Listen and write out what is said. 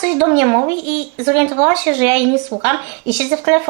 Coś do mnie mówi i zorientowała się, że ja jej nie słucham i siedzę w telefonie.